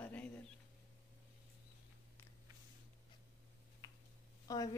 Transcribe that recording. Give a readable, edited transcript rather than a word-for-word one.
रहे हैं इधर। और।